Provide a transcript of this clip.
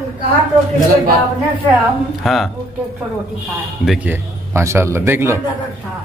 कहा तो किसके दाबने से हम हाँ। उठ के एक ठो रोटी खाए। देखिए माशाअल्लाह, देख लो। दर्द था।